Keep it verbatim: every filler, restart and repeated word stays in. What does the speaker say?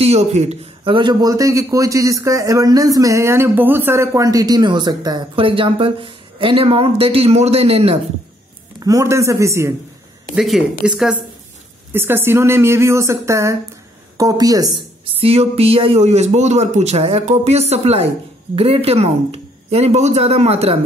Of it. अगर जो बोलते हैं कि कोई चीज इसका एबंडेंस में है, यानी बहुत सारे क्वांटिटी में हो सकता है। For example, an amount that is more than enough, more than sufficient. देखिए इसका इसका सिनोनिम ये भी हो सकता है copious, C O P I O U S, बहुत बार पूछा है। Copious supply, great amount, यानी बहुत ज्यादा मात्रा में।